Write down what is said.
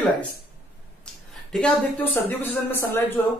ठीक है, आप देखते हो सर्दियों के सीजन में सनलाइट जो है वो